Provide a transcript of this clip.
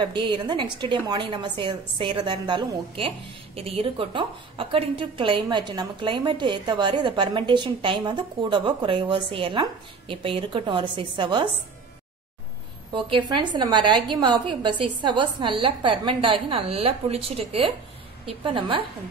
அப்படியே இருந்து next day morning நம்ம செய்யறதா இருந்தாலும் ஓகே. இது இருக்கட்டும். According to climate, நம்ம கிளைமேட் ஏற்றவாறு இதை பர்மெண்டேஷன் டைம் வந்து கூடவோ குறைவோ செய்யலாம். இப்போ இருக்கட்டும் ஒரு 6 hours. Okay friends, நம்ம ராகி மாவு இப்போ 6 ஹவர்ஸ் நல்லா பெர்மெண்ட் ஆகி நல்லா புளிச்சிருக்கு. இப்போ நம்ம